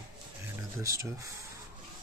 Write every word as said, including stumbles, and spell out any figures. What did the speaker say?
and other stuff.